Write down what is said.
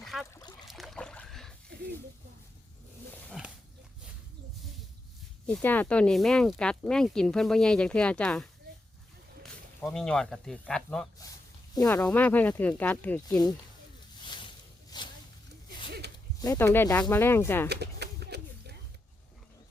ครับ นี่จ้าต้นนี้แม่งกัดแม่งกินเพิ่นบ่ใหญ่จากเทื่อจ้า พอมียอดก็ถือกัดเนาะ ยอดออกมาเพิ่นก็ถือกัดถือกินเลยต้องได้ดักแมลงจ้า